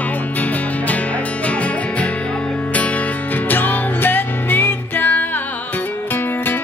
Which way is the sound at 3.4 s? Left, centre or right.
Left.